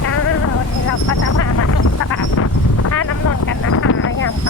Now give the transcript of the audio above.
ค่ะวันนี้เราก็จะพามาชมตลาด ท่าน้ำนนท์กันนะคะยาม